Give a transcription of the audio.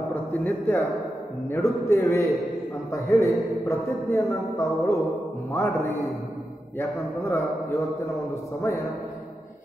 ಪ್ರತಿನಿತ್ಯ ನೆಡುತ್ತೇವೆ ಅಂತ ಹೇಳಿ ಪ್ರತಿಜ್ಞೆಯನ್ನು ತಾವುಗಳು ಮಾಡ್ರಿ. ಯಾಕಂತಂದ್ರೆ ಇವತ್ತಿನ ಒಂದು ಸಮಯ.